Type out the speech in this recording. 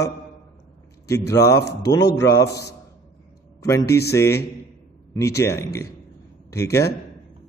कि ग्राफ, दोनों ग्राफ्स 20 से नीचे आएंगे, ठीक है।